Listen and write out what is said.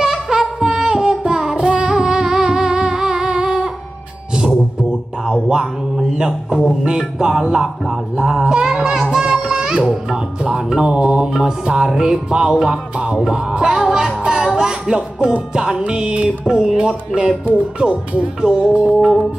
Dahan ngaé barak. Suba tawang legune galak-galak. Galak-galak. Lo macelana mesare bawak-bawak. Bawak-bawak. Legu jani bungutne pucuh-pucuh.